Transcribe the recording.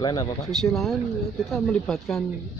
Lain apa, Pak? Sisi lain kita melibatkan.